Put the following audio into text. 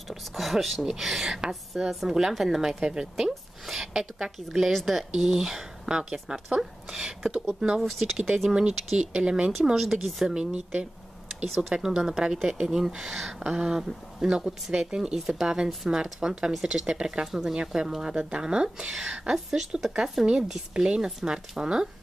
Разкошни. Аз съм голям фен на My Favorite Things. Ето как изглежда и малкия смартфон. Като отново всички тези мънички елементи може да ги замените и съответно да направите един много цветен и забавен смартфон. Това мисля, че ще е прекрасно за някоя млада дама. А също така самия дисплей на смартфона.